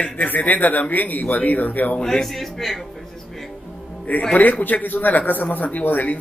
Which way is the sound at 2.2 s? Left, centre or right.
Centre.